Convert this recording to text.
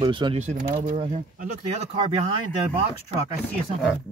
Son, do you see the Malibu right here? I look at the other car behind the box truck. I see something.